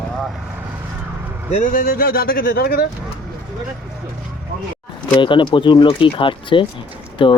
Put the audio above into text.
দে দে দে দে, দাদাকে দে, দাদাকে দে। তো এখানে প্রচুর লোকই খাটছে। তো।